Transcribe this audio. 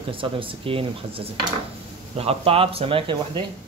ممكن نستخدم السكين المحززة. راح اقطعها بسماكة واحدة.